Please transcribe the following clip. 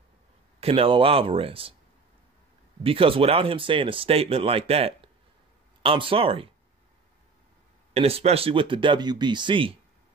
Canelo Alvarez. Because without him saying a statement like that, I'm sorry. And especially with the WBC.